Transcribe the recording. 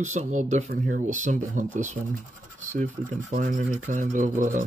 Do something a little different here. We'll symbol hunt this one. See if we can find any kind of